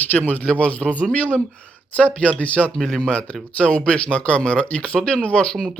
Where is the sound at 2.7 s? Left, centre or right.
Centre.